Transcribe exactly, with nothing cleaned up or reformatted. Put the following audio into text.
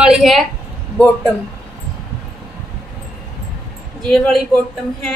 वाली है बॉटम, ये वाली बॉटम है।